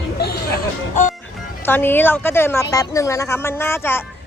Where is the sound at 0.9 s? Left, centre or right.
Left.